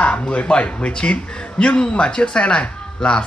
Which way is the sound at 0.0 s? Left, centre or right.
Left.